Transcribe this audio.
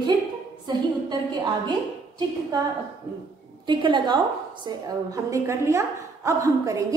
सही उत्तर के आगे टिक लगाओ हमने कर लिया। अब हम करेंगे।